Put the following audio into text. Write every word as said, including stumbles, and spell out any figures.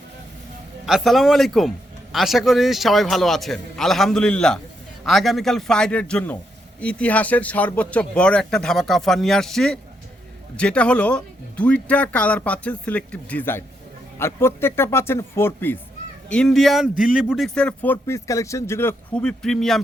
আসসালামু আলাইকুম, আশা করি সবাই ভালো আছেন। আলহামদুলিল্লাহ, আগামীকাল ফ্রাইডের জন্য ইতিহাসের সর্বোচ্চ বড় একটা ধামাকা অফার নিয়ে আসছি, যেটা হলো দুইটা কালার পাচ্ছেন সিলেক্টিভ ডিজাইন, আর প্রত্যেকটা পাচ্ছেন ফোর পিস। ইন্ডিয়ান দিল্লি বুটিক্সের four piece collection, যেগুলো খুবই প্রিমিয়াম।